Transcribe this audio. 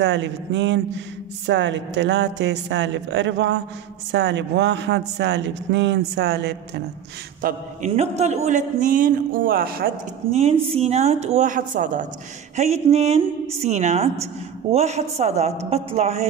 -2 -3 -4 -1 -2 -3. طب النقطة الأولى 2 و1، 2 سينات و1 صادات، هي 2 سينات و1 صادات، بطلع هيك.